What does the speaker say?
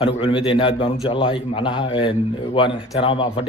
Anigu culimadeenna aad baan u jeclahay, macnaha waanan ixtiraama.